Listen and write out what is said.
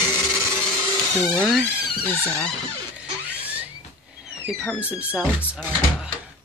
Door is, the apartments themselves are